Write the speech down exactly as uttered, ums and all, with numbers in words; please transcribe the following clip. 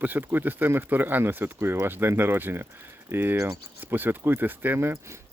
Посвяткуйте з тими, хто реально святкує ваш день народження. І посвяткуйте з тими,